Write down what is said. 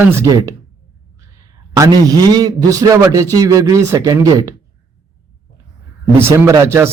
Gate आनी ही दुसऱ्या वाटेची वेगळी सेकंड गेट. डिसेंबराच्या.